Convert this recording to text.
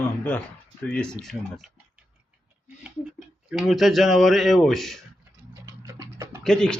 Tamam bırak. Dur yesin, bir şey olmaz. Yumurta canavarı Evoş. Keşke iki.